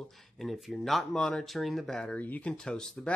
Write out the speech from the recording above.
And if you're not monitoring the battery, you can toast the battery.